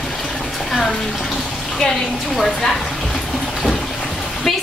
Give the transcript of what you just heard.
Getting towards that.